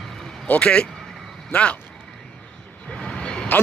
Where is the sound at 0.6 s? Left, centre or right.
Left.